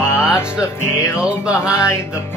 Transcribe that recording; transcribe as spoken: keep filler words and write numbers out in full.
Watch the field behind the